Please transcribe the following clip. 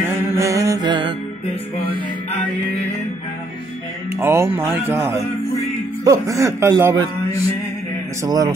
Oh my god. I love it. It's a little.